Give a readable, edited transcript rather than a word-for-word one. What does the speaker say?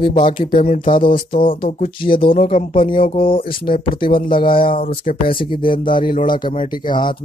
भी बाकी पेमेंट था दोस्तों। तो कुछ ये दोनों कंपनियों को इसने प्रतिबंध लगाया और उसके पैसे की देनदारी लोढ़ा कमेटी के हाथ।